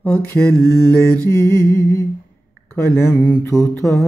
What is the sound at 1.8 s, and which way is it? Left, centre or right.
Humming, left.